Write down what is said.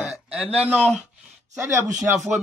Ɛnɛ no, sɛdeɛ abusuafoɔ.